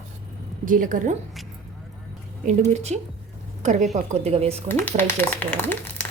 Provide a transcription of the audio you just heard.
జీలకర్ర, ఎండుమిర్చి, కరివేపాకు కొద్దిగా వేసుకొని ఫ్రై చేసుకోవాలి.